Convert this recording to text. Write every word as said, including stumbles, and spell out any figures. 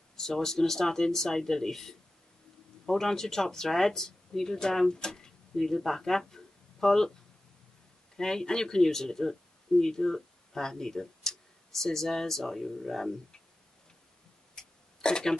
So it's going to start inside the leaf. Hold on to your top thread, needle down, needle back up, pull. Okay, and you can use a little needle, uh, needle, scissors or your um, quick and